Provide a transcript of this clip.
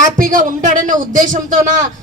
హ్యాపీగా ఉంటాడనే ఉద్దేశంతోన.